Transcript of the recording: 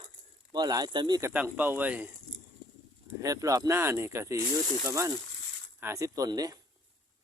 บ่หลายแต่มีกระตั้งเป้าไว้ เฮ็ดรอบหน้านี่ก็สิอยู่ที่ประมาณ50ต้นเด้